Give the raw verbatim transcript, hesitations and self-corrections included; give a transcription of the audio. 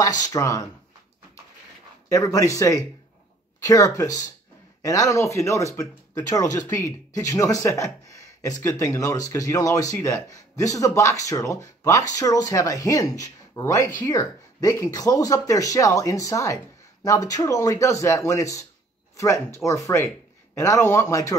Plastron. Everybody say carapace. And I don't know if you noticed, but the turtle just peed. Did you notice that? It's a good thing to notice because you don't always see that. This is a box turtle. Box turtles have a hinge right here. They can close up their shell inside. Now, the turtle only does that when it's threatened or afraid. And I don't want my turtle.